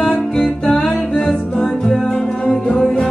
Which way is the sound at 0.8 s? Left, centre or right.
Centre.